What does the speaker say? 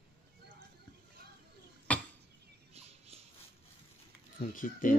Khi tes.